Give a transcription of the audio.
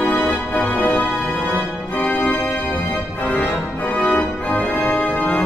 (no speech)